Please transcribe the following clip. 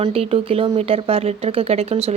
22 kilometre per லிட்டருக்கு கிடைக்கும்னு சொல்லி.